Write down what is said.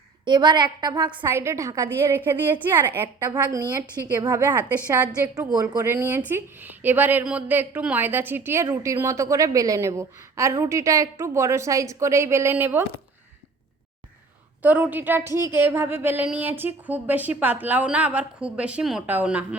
এবার একটা ভাগ সাইডে ঢাকা দিয়ে রেখে দিয়েছি, আর একটা ভাগ নিয়ে ঠিক এভাবে হাতের সাহায্যে একটু গোল করে নিয়েছি। এবার এর মধ্যে একটু ময়দা ছিটিয়ে রুটির মতো করে বেলে নেব। আর রুটিটা একটু বড় সাইজ করেই বেলে নেব। তো রুটিটা ঠিক এভাবে বেলে নিয়েছি, খুব বেশি পাতলাও না আবার খুব বেশি মোটাও না।